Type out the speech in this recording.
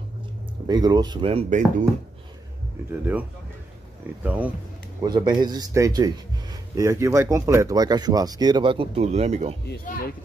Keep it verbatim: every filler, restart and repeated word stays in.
Bem grosso mesmo, bem duro, entendeu? Então, coisa bem resistente aí. E aqui vai completo, vai com a churrasqueira, vai com tudo, né, amigão? Isso, do jeito que.